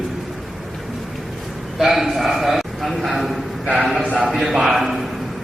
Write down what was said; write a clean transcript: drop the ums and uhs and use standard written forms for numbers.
ด้านสาธารณทั้งทางการรักษาพยาบาล